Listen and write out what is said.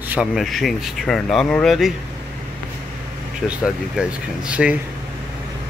Some machines turned on already, just that you guys can see.